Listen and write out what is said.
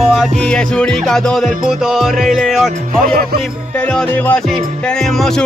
Aquí es Suricato del puto Rey León. Oye, Plim, te lo digo así, tenemos.